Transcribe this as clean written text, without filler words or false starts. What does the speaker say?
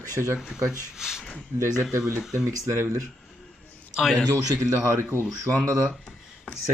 Yakışacak birkaç lezzetle birlikte mixlenebilir. Aynen. Bence o şekilde harika olur. Şu anda da.